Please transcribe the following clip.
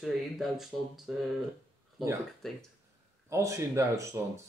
In Duitsland, geloof ik, getankt. Als je in Duitsland